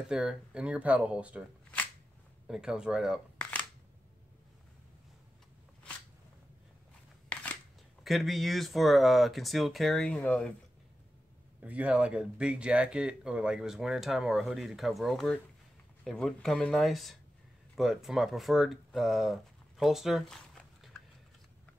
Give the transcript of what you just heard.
There in your paddle holster, and it comes right out. Could be used for concealed carry. You know, if you had like a big jacket or like it was wintertime or a hoodie to cover over it, it would come in nice. But for my preferred holster,